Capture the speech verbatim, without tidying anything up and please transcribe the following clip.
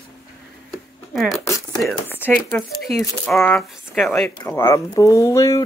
All right, let's see. Let's take this piece off. It's got like a lot of blue.